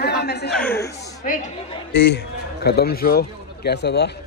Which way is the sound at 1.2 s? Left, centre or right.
Left.